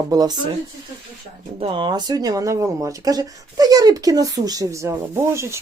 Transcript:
Була все. Тоже чисто случайно. Да, а сьогодні вона в Велмарті. Каже, та я рибки на суші взяла. Божечки.